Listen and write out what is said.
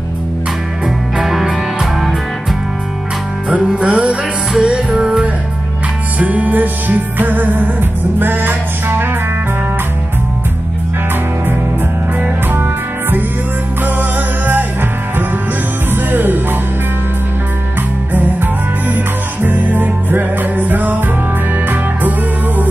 Another cigarette, soon as she finds a match. Feeling more like a loser as each minute drags on. Oh.